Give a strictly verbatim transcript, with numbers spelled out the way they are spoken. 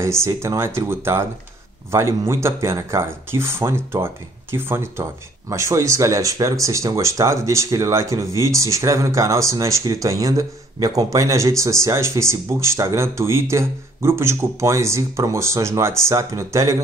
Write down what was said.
Receita, não é tributado. Vale muito a pena, cara. Que fone top, que fone top. Mas foi isso, galera. Espero que vocês tenham gostado. Deixa aquele like no vídeo, se inscreve no canal se não é inscrito ainda. Me acompanhe nas redes sociais, Facebook, Instagram, Twitter, grupo de cupons e promoções no WhatsApp, no Telegram.